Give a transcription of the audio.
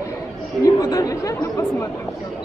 Не буду обещать, но посмотрим.